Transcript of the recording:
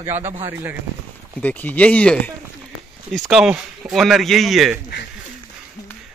ज्यादा भारी लग रहा है। देखिए यही है इसका ओनर, यही है।